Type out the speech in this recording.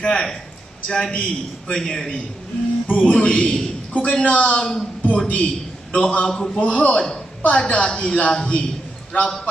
Jadi penyeri. Budi, ku kenang budi, doa ku pohon pada ilahi. Rapat.